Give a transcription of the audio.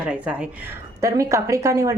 भरायचं आहे. तर मी काकडी का निवडली?